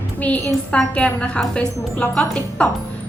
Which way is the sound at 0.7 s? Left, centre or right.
Centre.